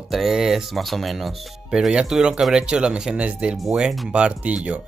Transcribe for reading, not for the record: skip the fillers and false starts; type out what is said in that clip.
3 más o menos. Pero ya tuvieron que haber hecho las misiones del buen Bartillo.